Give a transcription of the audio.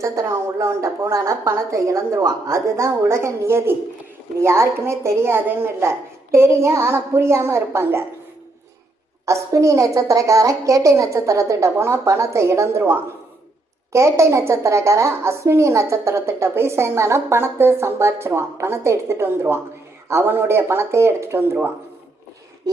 நட்சத்திரம் உள்ளவன்ட்ட போனான்னா பணத்தை இழந்துருவான். அதுதான் உலக நியதி. இது யாருக்குமே தெரியாதுன்னு இல்லை, தெரியும், ஆனால் புரியாமல் இருப்பாங்க. அஸ்வினி நட்சத்திரக்காரன் கேட்டை நட்சத்திரத்திட்ட போனால் பணத்தை இழந்துருவான். கேட்டை நட்சத்திரக்காரன் அஸ்வினி நட்சத்திரத்திட்ட போய் சேர்ந்தானா பணத்தை சம்பாரிச்சிருவான், பணத்தை எடுத்துகிட்டு வந்துடுவான், அவனுடைய பணத்தையே எடுத்துகிட்டு வந்துடுவான்.